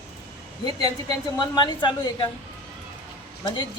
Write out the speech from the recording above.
हे त्यांचे त्यांचे मनमानी चालू आहे का? म्हणजे?